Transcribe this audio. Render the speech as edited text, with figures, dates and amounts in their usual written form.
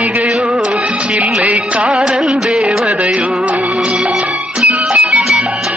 இல்லை காதல் தேவதையோ.